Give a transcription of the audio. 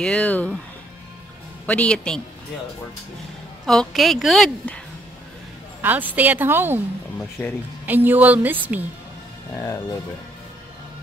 You. What do you think? Yeah, that works. Okay, good. I'll stay at home. A machete? And you will miss me. A little bit.